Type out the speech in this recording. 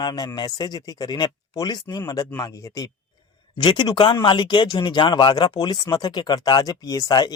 મેસેજથી કરીને પોલીસની મદદ માંગી હતી, જેથી દુકાન માલિકે જેની જાણ વાગરા પોલીસ મથકે કરતા જ પીએસઆઈ.